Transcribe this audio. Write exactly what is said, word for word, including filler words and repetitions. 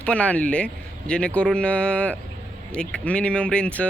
पण आणलेले, जेणेकरून अं, एक मिनिमम रेंजचं.